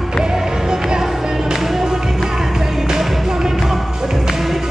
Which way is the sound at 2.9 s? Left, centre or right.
Centre.